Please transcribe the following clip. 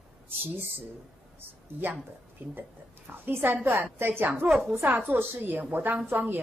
其实一样的，平等的。好，第三段在讲，若菩萨作是言，我当庄严。